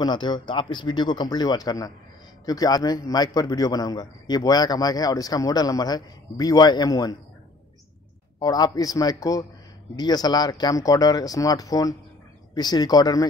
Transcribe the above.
बनाते हो तो आप इस वीडियो को कम्प्लीटली वॉच करना, क्योंकि आज मैं माइक पर वीडियो बनाऊंगा। ये बोया का माइक है और इसका मॉडल नंबर है BYM1। और आप इस माइक को DSLR, camcorder, smartphone, PC recorder में।